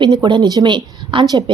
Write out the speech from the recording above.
కూడా నిజమే అని చెప్పి.